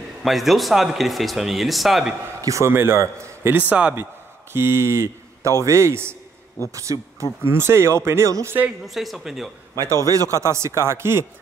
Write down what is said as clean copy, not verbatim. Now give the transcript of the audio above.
Mas Deus sabe o que Ele fez pra mim, Ele sabe que foi o melhor. Ele sabe que talvez, não sei, é o pneu? Não sei se é o pneu. Mas talvez eu catasse esse carro aqui,